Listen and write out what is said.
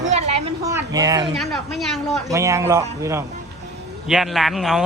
เพื่อนไรมันฮ้อน แม่น บ่ซื้อหยังดอกมายางเลาะ มายางเลาะพี่น้องย่านหลานเหงา